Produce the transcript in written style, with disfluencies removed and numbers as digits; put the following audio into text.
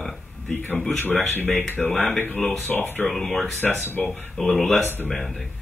The kombucha would actually make the lambic a little softer, a little more accessible, a little less demanding.